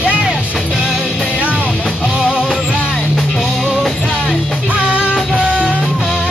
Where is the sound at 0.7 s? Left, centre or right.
Centre.